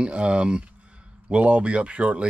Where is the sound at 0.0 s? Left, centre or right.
Right.